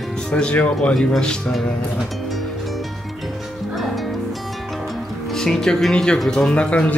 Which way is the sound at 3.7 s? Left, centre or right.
Centre.